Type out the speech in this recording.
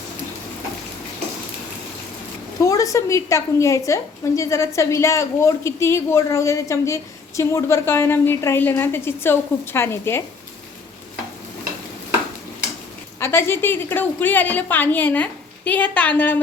थोडंसं मीठ टाकून घ्यायचं, म्हणजे जरा चवीला गोड, कितीही गोड राहू दे, त्याच्यामध्ये चिमूटभर का होईना मीठ राहिलं ना, त्याची चव खूप छान येते. आता जे ते तिकडं उकळी आलेलं पाणी आहे ना, ते ह्या तांदळामध्ये.